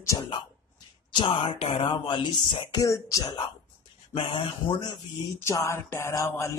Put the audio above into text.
چلاؤ، چار ٹائراں والی سائیکل چلاؤ۔ میں ہن وی چار ٹائراں والی۔